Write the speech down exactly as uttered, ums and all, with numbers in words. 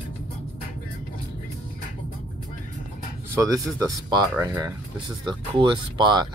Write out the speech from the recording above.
So this is the spot right here. This is the coolest spot.